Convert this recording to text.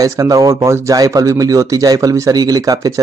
इसके अंदर और बहुत जायफल भी मिली होती है, जायफल भी शरीर के लिए काफी अच्छा।